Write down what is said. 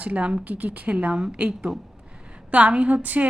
ছিলাম, কি কি খেলাম, এই তো। তো আমি হচ্ছে।